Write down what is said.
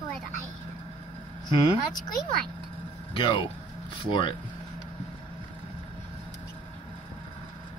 Red light. Hmm? That's green light. Go. Floor it.